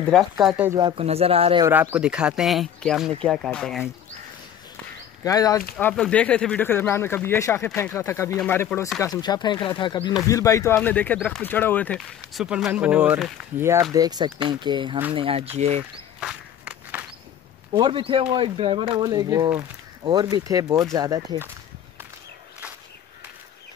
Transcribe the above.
दरख्त काटे जो आपको नज़र आ रहे हैं और आपको दिखाते हैं कि हमने क्या काटे हैं। गाइस आज आप लोग देख रहे थे वीडियो के दरमियान में, कभी ये शाखें फेंक रहा था, कभी हमारे पड़ोसी कासिम शाह फेंक रहा था, कभी नबील भाई तो आपने देखे दरख्त पे चढ़े हुए थे, सुपरमैन बने हुए थे। ये आप देख सकते हैं कि हमने आज ये और भी थे, वो एक ड्राइवर है वो ले गए, वो और भी थे, बहुत ज़्यादा थे।